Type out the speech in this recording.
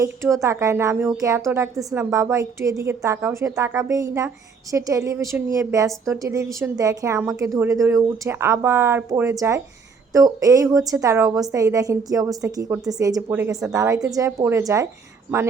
একটুও তাকায় না। আমি ওকে এত ডাকতেছিলাম, বাবা একটু এদিকে তাকাও, সে তাকাবেই না। সে টেলিভিশন নিয়ে ব্যস্ত, টেলিভিশন দেখে, আমাকে ধরে ধরে উঠে আবার পড়ে যায়। তো এই হচ্ছে তার অবস্থা। এই দেখেন কি অবস্থা, কি করতেছে, এই যে পড়ে গেছে, দাঁড়াইতে যায় পড়ে যায় মানে।